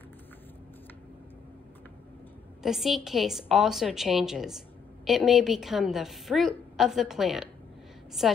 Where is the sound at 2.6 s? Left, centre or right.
Centre.